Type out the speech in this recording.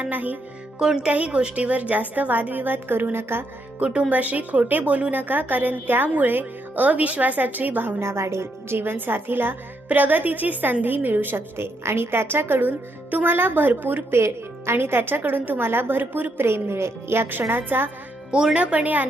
नाही. कोणत्याही गोष्टीवर जास्त वादविवाद करू नका. कुटुंबाशी खोटे बोलू नका, कारण त्यामुळे अविश्वासाची भावना वाढेल. जीवनसाथीला प्रगतीची संधी मिळू शकते आणि त्याच्याकडून तुम्हाला भरपूर प्रेम मिळेल. या क्षणाचा पूर्णपणे.